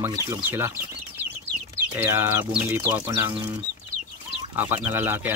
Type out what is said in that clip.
Mangitlog sila. Kaya bumili po ako ng apat na lalaki.